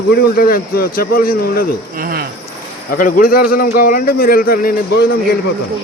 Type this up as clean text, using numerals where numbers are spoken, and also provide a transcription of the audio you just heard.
గుడి ఉంటుంది, అంత చెప్పాల్సింది ఉండదు. అక్కడ గుడి దర్శనం కావాలంటే మీరు వెళ్తారు, నేను భోజనంకి వెళ్ళిపోతాను.